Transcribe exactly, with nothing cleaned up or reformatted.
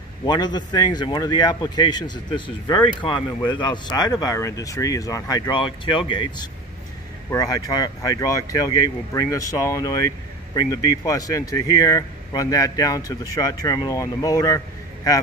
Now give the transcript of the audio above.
One of the things and one of the applications that this is very common with outside of our industry is on hydraulic tailgates, where a hydraulic tailgate will bring the solenoid, bring the B plus into here, run that down to the short terminal on the motor, have